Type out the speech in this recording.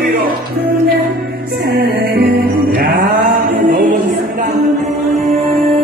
야, 너무 멋있습니다.